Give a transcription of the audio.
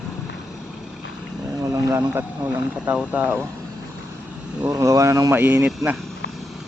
Ayan, walang katao-tao. Siguro gawa na ng mainit na.